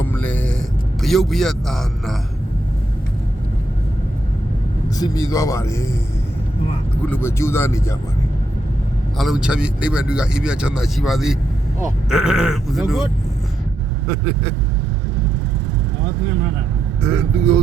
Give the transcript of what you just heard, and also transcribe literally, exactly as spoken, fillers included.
မလဲဘယုတ်ဘယတာနာအဆင်ပြေသွားပါတယ် မှန်ပါ အခုလိုပဲကြိုးစားနေကြပါတယ်အားလုံးချမ်းမြေနိဗ္ဗာန်တွေကအေးမြချမ်းသာရှိပါစေ။ အော် ဦးဇင်းတို့ အော်သူမှန်တာ အဲသူ။